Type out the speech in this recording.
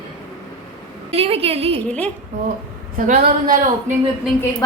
केली, मी केली. केली? हो, सगळं करून झालं, ओपनिंग बिपनिंग, केक.